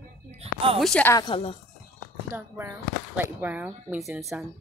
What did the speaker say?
Oh. What's your eye color? Dark brown. Light brown. When it's in the sun.